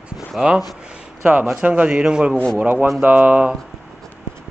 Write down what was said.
됐습니까? 자, 마찬가지 이런 걸 보고 뭐라고 한다?